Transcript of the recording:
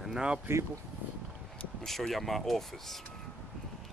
And now, people, I'm gonna show y'all my office.